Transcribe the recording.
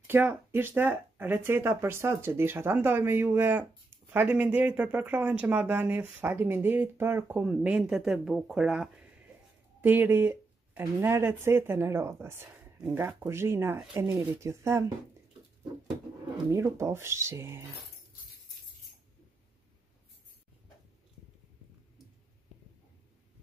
Kjo ishte receta për sot që desha ta ndaj me juve. Faleminderit për përkrahjen që ma bëni, faleminderit për komentet e bukura. Deri në recetën e radhës nga kuzhina e Nerit ju them, mirupafshim.